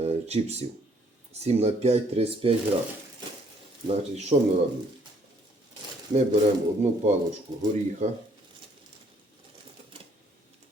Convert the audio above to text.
Чіпсів. 7 на 5, 35 грам. Значить, що ми робимо? Ми беремо одну паличку горіха.